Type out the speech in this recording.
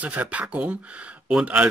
Verpackung und als